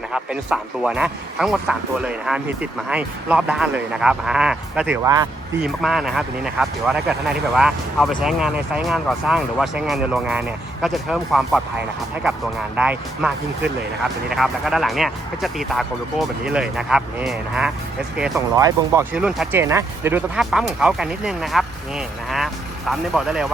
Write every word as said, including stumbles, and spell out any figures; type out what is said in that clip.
นะครับเป็น สาม ตัวนะ ทั้งหมด สาม ตัวเลยนะฮะมีติดมาให้รอบด้านเลยนะครับอ่าก็ถือว่าดีมากๆนะฮะตัวนี้นะครับถือว่าถ้าเกิดท่านใดที่แบบว่าเอาไปใช้งานในไซต์งานก่อสร้าง หรือว่าใช้งานในโรงงานเนี่ยก็จะเพิ่มความปลอดภัยนะครับให้กับตัวงานได้มากยิ่งขึ้นเลยนะครับตัวนี้นะครับแล้วก็ด้านหลังเนี่ยก็จะตีตาโกโลโก้แบบนี้เลยนะครับนี่นะฮะ เอส เค สองร้อยบ่งบอกชื่อรุ่นชัดเจนนะเดี๋ยวดูสภาพปั๊มของเขากันนิดนึงนะครับนี่นะฮะปั๊มเนี่ยบอกได้เลยว่า